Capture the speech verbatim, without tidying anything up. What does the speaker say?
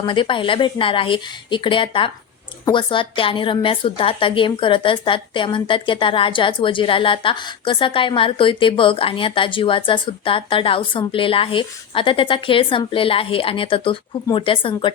मध्ये पाहायला भेटणार आहे. इकडे आता वसुआत्या आणि रम्यासुद्धा आता गेम करत असतात. त्या म्हणतात की आता राजाच वजिराला आता कसा काय मारतोय ते बघ. आणि आता जीवाचा सुद्धा आता डाव संपलेला आहे, आता त्याचा खेळ संपलेला आहे आणि आता तो खूप मोठ्या संकटात.